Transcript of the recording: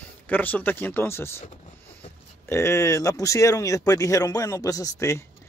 ¿Qué resulta aquí entonces? La pusieron y después dijeron, bueno, pues.